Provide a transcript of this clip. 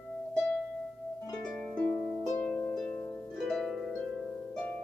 (no speech)